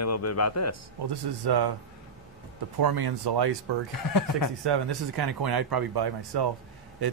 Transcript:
A little bit about this. Well, this is the poor man's Eliasberg 67. This is the kind of coin I'd probably buy myself.